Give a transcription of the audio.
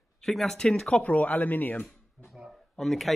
Do you think that's tinned copper or aluminium on the